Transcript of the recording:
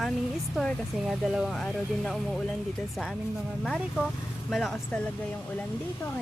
Aming store kasi nga 2 araw din na umuulan dito sa amin, mga mare ko. Malakas talaga yung ulan dito.